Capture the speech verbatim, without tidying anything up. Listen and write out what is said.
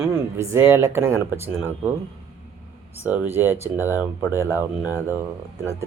విజయ లెక్కనే కనిపించింది నాకు. సో విజయ చిన్నగా అప్పుడు ఎలా ఉన్నదో.